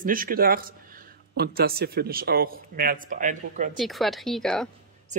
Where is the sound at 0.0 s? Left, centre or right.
Right.